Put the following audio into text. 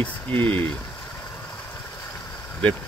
Que